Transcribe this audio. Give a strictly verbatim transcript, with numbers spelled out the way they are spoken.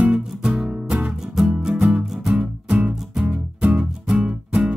(no speech)